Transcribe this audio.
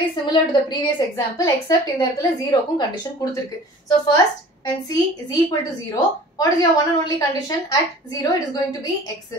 Similar to the previous example, except இந்த இடத்துல 0க்கும் condition கொடுத்திருக்கு. So first, when c is equal to 0, what is your one and only condition at 0? It is going to be x.